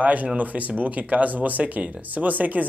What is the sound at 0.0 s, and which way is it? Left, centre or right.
Speech, right.